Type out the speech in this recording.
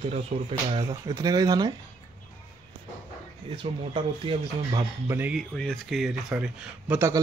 1300 रुपये का आया था, इतने का ही था ना। इसमें मोटर होती है, अब इसमें भाप बनेगी। और ये इसके ये सारे बता कल।